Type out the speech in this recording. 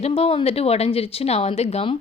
திரும்பவும் வந்துட்டு உடஞ்சிருச்சு. நான் வந்து கம்